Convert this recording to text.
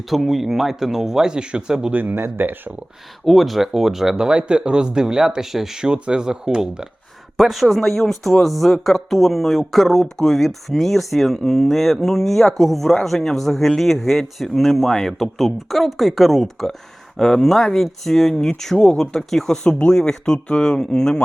Тому й майте на увазі, що це буде недешево. Отже, давайте роздивлятися, що це за холдер. Перше знайомство з картонною коробкою від FNIRSI ну, ніякого враження взагалі геть немає. Тобто коробка і коробка. Навіть нічого таких особливих тут немає.